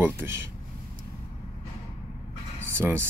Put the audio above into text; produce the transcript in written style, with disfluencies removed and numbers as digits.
Voltage. Since.